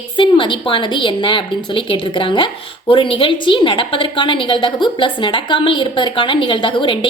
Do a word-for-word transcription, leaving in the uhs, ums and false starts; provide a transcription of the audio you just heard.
எக்ஸின் மதிப்பானது என்ன அப்படின்னு சொல்லி கேட்டிருக்கிறாங்க. ஒரு நிகழ்ச்சி நடப்பதற்கான நிகழ்தகவு பிளஸ் நடக்காமல் இருப்பதற்கான நிகழ்தகவு ரெண்டு.